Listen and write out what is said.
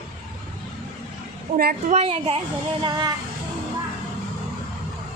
Udah tua ya guys, jadi udah nggak.